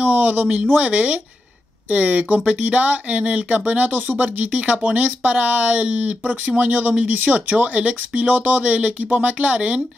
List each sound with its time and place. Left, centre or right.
0.0 s speech: right